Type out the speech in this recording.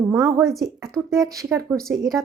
মা হয়ে যে এত ত্যাগ স্বীকার করছে, এটা।